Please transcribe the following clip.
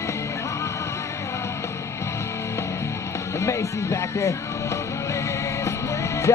And Macy's back there.